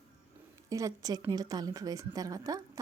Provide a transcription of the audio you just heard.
ఇలా చట్నీలో తాలింపు వేసిన తర్వాత.